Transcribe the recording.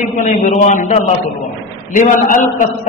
மதிப்பினை பெறுவான் என்று அல்லாஹ் சொல்லுவான். லிமன் அல்.